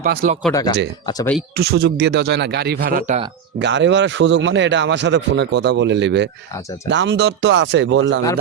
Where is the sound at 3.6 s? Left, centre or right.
Right.